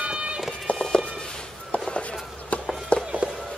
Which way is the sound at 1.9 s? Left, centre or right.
Left.